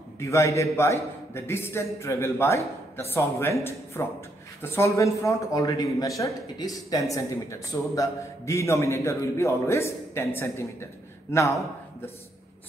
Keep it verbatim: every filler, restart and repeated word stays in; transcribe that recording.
Divided by the distance traveled by the solvent front. The solvent front already we measured, it is ten centimeter. So the denominator will be always ten centimeter. Now the